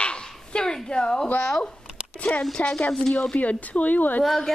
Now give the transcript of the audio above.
There we go. Well, 10 tech has the opium toilet. Well,